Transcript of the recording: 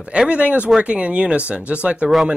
Everything is working in unison, just like the Roman